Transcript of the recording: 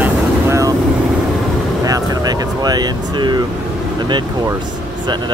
As well. Now it's going to make its way into the mid-course, setting it